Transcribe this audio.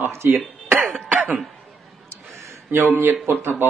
អស់ជាតិ។ ញោមញាតពុទ្ធប